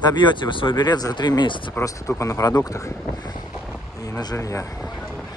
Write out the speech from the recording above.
Добьете вы свой билет за 3 месяца просто тупо на продуктах и на жилье.